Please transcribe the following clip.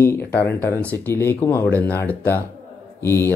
ടറൻ സിറ്റിയിലേക്കും അവിടെ നിന്ന് അടുത്ത ഈ